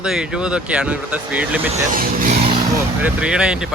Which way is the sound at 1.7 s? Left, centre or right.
Right.